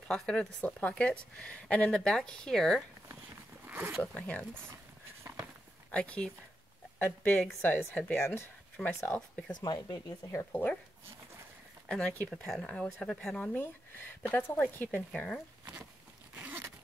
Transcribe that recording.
Pocket or the slip pocket. And in the back here, with both my hands, I keep a big size headband for myself because my baby is a hair puller. And then I keep a pen. I always have a pen on me, but that's all I keep in here.